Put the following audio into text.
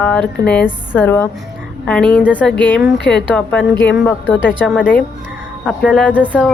Darkness सर्व. आणि जसं गेम खेळतो आपण, गेम बघतो, त्याच्यामध्ये आपल्याला जसं.